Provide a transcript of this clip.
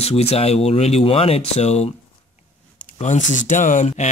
which I really wanted. So once it's done,